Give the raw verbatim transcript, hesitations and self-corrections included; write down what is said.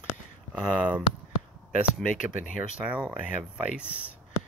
Um, best makeup and hairstyle, I have Vice.